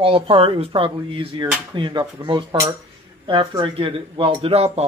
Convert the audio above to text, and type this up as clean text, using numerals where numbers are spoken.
All apart, it was probably easier to clean it up for the most part. After I get it welded up,